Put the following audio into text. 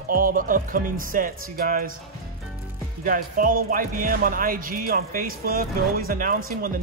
All the upcoming sets, you guys. You guys follow YBM on IG, on Facebook. They're always announcing when the